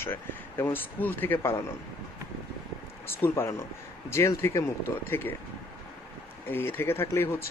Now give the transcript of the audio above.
যেমন স্কুল থেকে পালানো, স্কুল পালানো, জেল থেকে মুক্ত, থেকে, এই থেকে থাকলেই হচ্ছে।